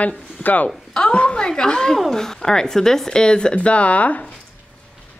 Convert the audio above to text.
Go. Oh my God. All right, so this is the